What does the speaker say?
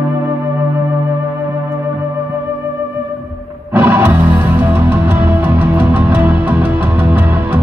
(no speech)